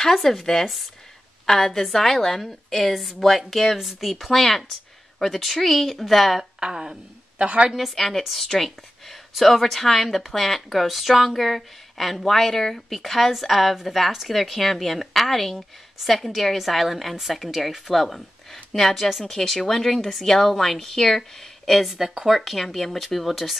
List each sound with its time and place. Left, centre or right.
0.0 s a woman's voice: centre
6.6 s speech: centre
7.3 s a woman's voice: right
7.7 s a woman's voice: centre
19.2 s speech: centre
21.9 s speech: centre
22.4 s a woman's voice: centre